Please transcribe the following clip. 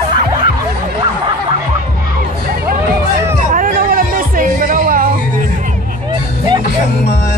I don't know what I'm missing, but oh well.